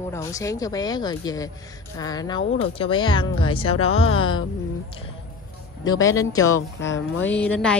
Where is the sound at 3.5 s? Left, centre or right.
Left.